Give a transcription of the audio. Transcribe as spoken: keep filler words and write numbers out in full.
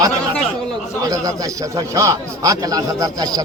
আট হাজার চারশো ছয়শো আট হাজার চারশো।